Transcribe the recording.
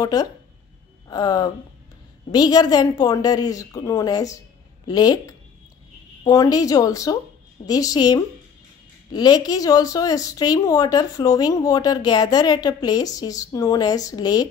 Water bigger than ponder is known as lake. Pond is also the same. Lake is also a stream water, flowing water gather at a place is known as lake.